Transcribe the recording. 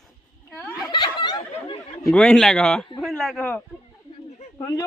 Going लाग। Going लागो।